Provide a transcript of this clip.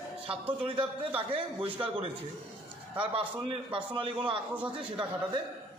স্বার্থ চরিতার্থে তাকে বহিষ্কার করেছে। তার পার্সোনালি কোনো আক্রোশ আছে, সেটা খাটাতে।